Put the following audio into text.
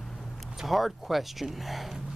It's a hard question.